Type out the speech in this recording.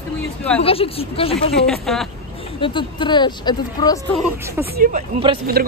Мы не успеваем. Покажи, Ксюш, покажи, пожалуйста. Этот трэш, этот просто ужас. Мы просто по-другому.